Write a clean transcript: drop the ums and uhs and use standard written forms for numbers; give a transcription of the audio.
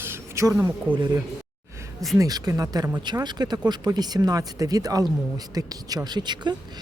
В чорному кольорі. Знижки на термочашки також по 18 від Алмо. Ось такі чашечки.